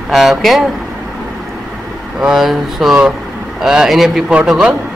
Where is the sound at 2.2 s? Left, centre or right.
Centre.